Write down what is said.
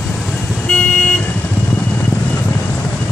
(no speech)